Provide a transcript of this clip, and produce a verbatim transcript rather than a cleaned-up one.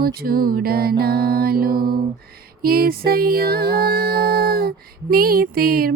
చూడనాలో యేసయ్యా నీ.